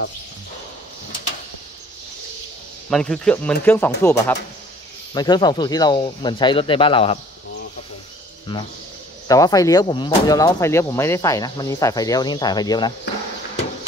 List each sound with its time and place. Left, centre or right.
2.9 s speech: centre; by 7.2 s left
8.5 s speech: left